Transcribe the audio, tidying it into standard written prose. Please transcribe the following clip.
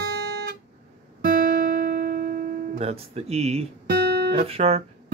That's the E, F sharp,